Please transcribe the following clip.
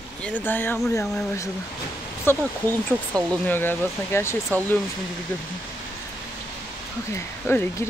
Yeniden yağmur yağmaya başladı. Bu sabah kolum çok sallanıyor galiba. Sanki her şeyi sallıyormuşum gibi görünüyor. Okey. Öyle gir.